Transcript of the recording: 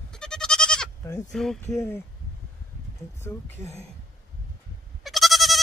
It's okay. It's okay.